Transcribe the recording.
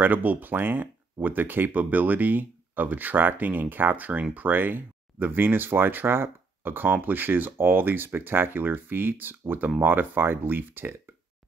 Incredible plant with the capability of attracting and capturing prey. The Venus flytrap accomplishes all these spectacular feats with a modified leaf tip.